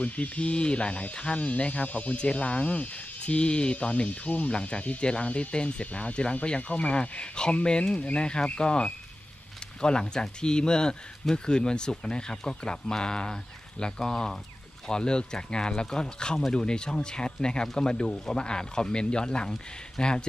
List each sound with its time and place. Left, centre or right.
0.0 s speech: left